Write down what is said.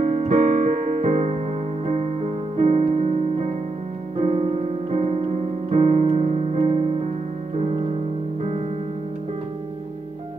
(no speech)